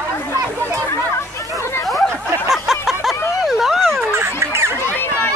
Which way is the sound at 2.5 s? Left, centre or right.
Centre.